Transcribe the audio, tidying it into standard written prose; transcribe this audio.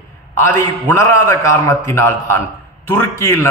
அதை உணராத காரணத்தினால்தான் துருக்கியில்.